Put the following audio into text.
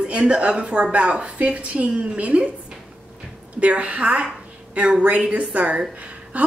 In the oven for about 15 minutes. They're hot and ready to serve. I